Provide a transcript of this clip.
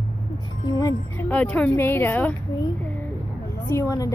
You want a tomato. So you want a